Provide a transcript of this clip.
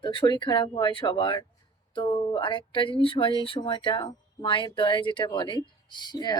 তো শরীর খারাপ হয় সবার। তো আর একটা জিনিস হয় এই সময়টা, মায়ের দয়ায় যেটা বলে।